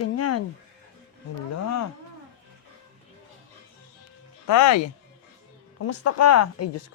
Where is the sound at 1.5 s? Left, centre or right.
Left.